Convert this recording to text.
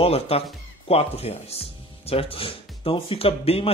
Dólar tá R$ 4, certo? Então fica bem mais